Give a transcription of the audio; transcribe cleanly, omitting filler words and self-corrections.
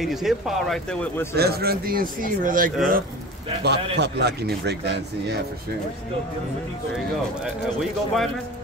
80s hip hop right there with That's Run DMC, where I grew up. Pop locking and breakdancing, yeah, for sure. There you go. Where you go by, man?